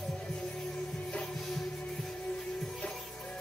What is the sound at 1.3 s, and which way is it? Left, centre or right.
Music, centre.